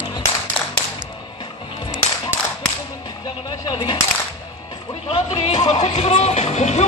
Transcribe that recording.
조금은 긴장을 하셔야 되겠죠. 우리 단원들이 전체적으로 공표.